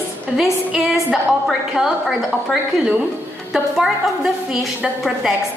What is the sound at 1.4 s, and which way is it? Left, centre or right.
A woman's voice, centre.